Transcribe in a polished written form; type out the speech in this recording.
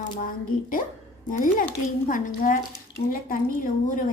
வாங்கிட்டு நல்லா க்ளீன் பண்ணுங்கள். நல்லா தண்ணியில் ஊற.